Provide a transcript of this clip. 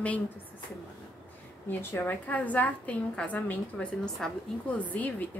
Essa semana. Minha tia vai casar, tem um casamento, vai ser no sábado. Inclusive, eu